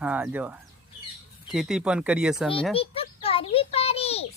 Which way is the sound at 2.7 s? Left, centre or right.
Centre.